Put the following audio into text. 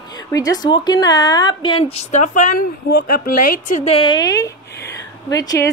We just woken up. Me and Stefan woke up late today, which is